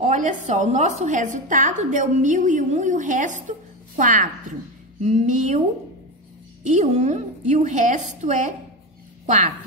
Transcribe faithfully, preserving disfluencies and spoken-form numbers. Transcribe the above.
Olha só, o nosso resultado deu mil e um e o resto quatro. Mil e um e o resto é quatro.